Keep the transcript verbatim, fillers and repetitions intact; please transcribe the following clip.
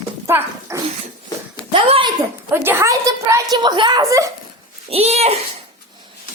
Так. Давайте, одягайте противогази і.